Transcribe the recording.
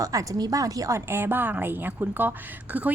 อาจจะมีบ้างที่อ่อนแอบ้างอะไรอย่างเงี้ยคุณก็คือเขา